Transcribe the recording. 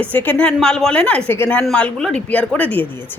Second hand মাল বলে না, সেকেন্ড হ্যান্ড মালগুলো রিপেয়ার করে দিয়ে দিয়েছে।